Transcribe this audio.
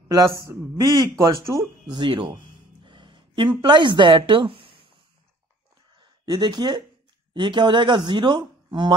plus b equals to 0 implies that, ये देखिए ये क्या हो जाएगा 0।